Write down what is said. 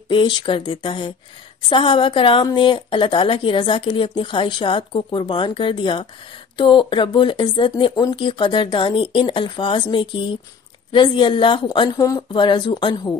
पेश कर देता है। सहाबा कराम ने अल्लाह ताला की रज़ा के लिए अपनी ख्वाहिशात को कुर्बान कर दिया तो रब्बुल इज़्ज़त ने उनकी कदरदानी इन अल्फाज में की, रज़ी अल्लाहु अन्हुम व रज़ू अन्हु।